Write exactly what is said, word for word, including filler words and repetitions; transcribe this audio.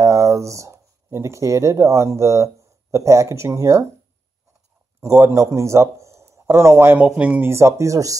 As indicated on the, the packaging here. Go ahead and open these up. I don't know why I'm opening these up. These are